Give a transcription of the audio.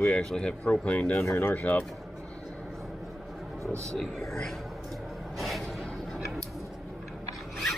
We actually have propane down here in our shop. Let's see here.